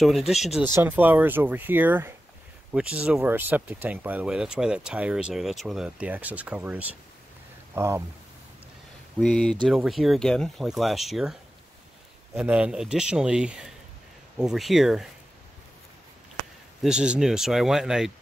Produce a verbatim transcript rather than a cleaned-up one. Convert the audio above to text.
So in addition to the sunflowers over here, which is over our septic tank, by the way, that's why that tire is there. That's where the, the access cover is. Um, we did over here again, like last year. And then additionally, over here, this is new. So I went and I